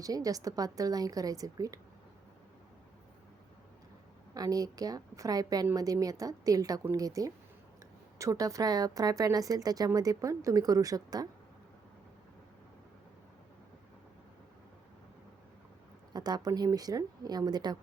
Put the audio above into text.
जास्त पातळ नाही करायचं पीठ. आणि एका फ्राय पॅनमध्ये मी आता तेल टाकून घेते. छोटा फ्राय पॅन असेल त्याच्यामध्ये पण तुम्ही करू शकता. आता आपण हे मिश्रण यामध्ये टाकू.